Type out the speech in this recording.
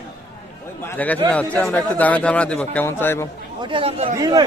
দেখাশোনা হচ্ছে, আমরা একটু দামে ধারণা দিব কেমন চাইবো।